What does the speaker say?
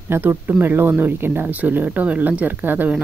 അതിനകത്തൊട്ടും വെള്ളമൊന്നും ഒഴിക്കേണ്ട ആവശ്യമില്ല കേട്ടോ. വെള്ളം ചേർക്കാതെ വേണം.